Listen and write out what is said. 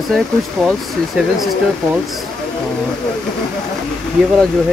ऐसा है कुछ false, seven sister false. ये वाला जो है।